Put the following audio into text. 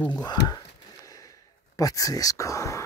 Lungo, pazzesco.